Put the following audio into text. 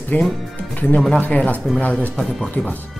Sprint rinde homenaje a las primeras Vespas deportivas.